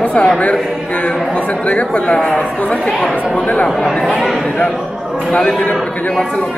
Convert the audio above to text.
Vamos a ver que nos entregue pues las cosas que corresponden a la misma comunidad. Nadie tiene por qué llevarse lo que